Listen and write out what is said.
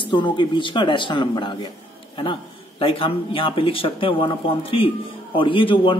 दोनों के बीच का रैशनल नंबर आ गया, है ना। लाइक हम यहाँ पे लिख सकते हैं 1/3 और ये जो 1।